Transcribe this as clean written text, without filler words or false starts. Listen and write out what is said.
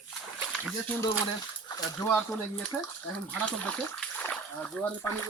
এই যে সুন্দরবনের জোয়ার চলে গিয়েছে, এখন ভাড়া চলতেছে। জোয়ারের পানি।